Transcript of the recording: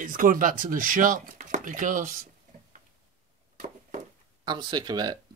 It's going back to the shop because I'm sick of it.